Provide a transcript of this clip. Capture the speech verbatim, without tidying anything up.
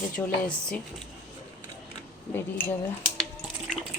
চলে এসছি, বেরিয়ে যাবে।